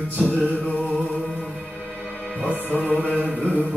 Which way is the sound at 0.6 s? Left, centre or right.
Left.